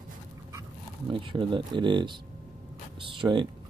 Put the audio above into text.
Make sure that it is straight.